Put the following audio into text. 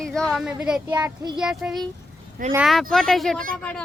જો અમે બધા તૈયાર થઈ ગયા છે અને આ ફોટોશૂટ.